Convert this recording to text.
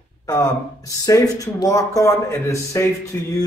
Safe to walk on, it is safe to use.